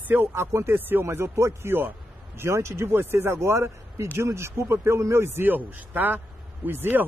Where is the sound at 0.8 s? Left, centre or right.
Right.